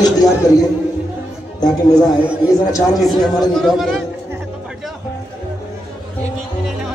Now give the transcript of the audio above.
इख्तियार करिए ताकि मज़ा आए। ये ज़रा चार मिसरे हमारे रिकॉर्ड करें।